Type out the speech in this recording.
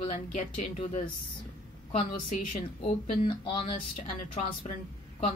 And get into this conversation, open, honest, and a transparent.